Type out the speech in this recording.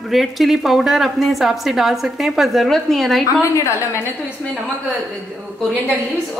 Red chilli powder अपने हिसाब से डाल सकते हैं, पर ज़रूरत नहीं है, राइट? हमने नहीं डाला, मैंने तो इसमें नमक, कोरिएंडर लीव्स।